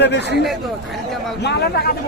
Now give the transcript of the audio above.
বেশি।